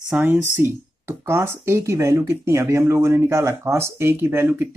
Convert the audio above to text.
Sine C. तो cos A की value कितनी है, अभी हम लोगों ने निकाला कॉस ए की वैल्यू कितनी।